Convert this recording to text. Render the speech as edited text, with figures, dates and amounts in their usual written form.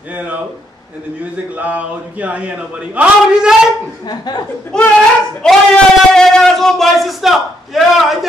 You know, and the music loud, you can't hear nobody. Oh, what you say? What is? Oh, yeah, that's one boy sister. Yeah, I